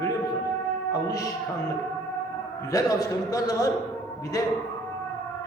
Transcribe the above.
Görüyor musunuz? Alışkanlık. Güzel alışkanlıklar da var. Bir de